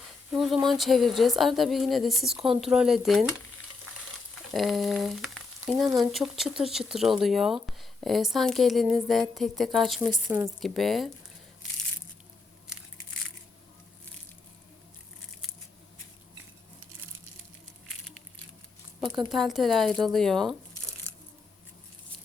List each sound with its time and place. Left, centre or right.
0.3 s speech: centre
4.5 s a sound: centre
6.0 s speech: centre
10.1 s speech: centre
10.6 s speech: centre
19.0 s a sound: centre
19.3 s speech: centre